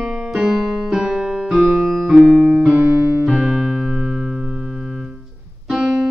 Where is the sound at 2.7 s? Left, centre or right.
Right.